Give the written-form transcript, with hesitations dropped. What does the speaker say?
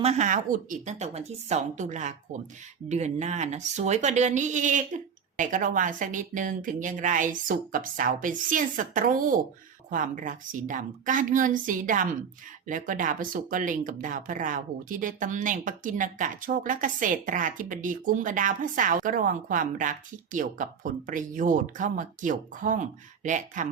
มหาอุดอีกตั้งแต่วันที่ 2 ตุลาคม เดือนหน้านะสวยกว่าเดือนนี้อีก แต่ก็ระวังสักนิดนึงถึงอย่างไรศุกร์กับเสาร์เป็นเสี้ยนศัตรู ความรักสีดำการเงินสีดำแล้วก็ดาวพระศุกร์ก็เล็งกับดาวพระราหูที่ได้ตำแหน่งปกิณกะโชคและเกษตราธิบดีกุมกับดาวพระเสาร์ก็ระวังความรักที่เกี่ยวกับผลประโยชน์เข้ามาเกี่ยวข้อง และทำ